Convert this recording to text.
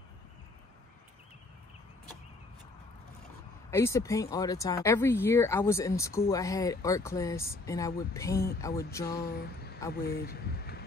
I used to paint all the time. Every year I was in school, I had art class and I would paint, I would draw, I would